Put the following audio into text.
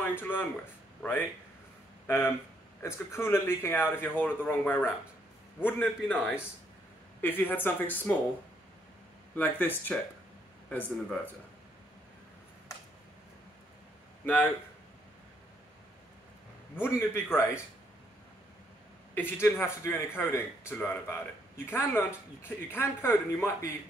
To learn with, right? It's got coolant leaking out if you hold it the wrong way around. Wouldn't it be nice if you had something small like this chip as an inverter? Now, wouldn't it be great if you didn't have to do any coding to learn about it? You can learn, you can code, and you might be